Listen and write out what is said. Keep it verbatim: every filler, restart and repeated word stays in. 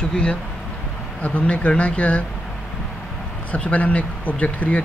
चुकी है। अब हमने करना क्या है, सबसे पहले हमने एक ऑब्जेक्ट क्रिएट।